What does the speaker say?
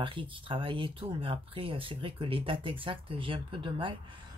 Mari qui travaille et tout, mais après, c'est vrai que les dates exactes, j'ai un peu de mal.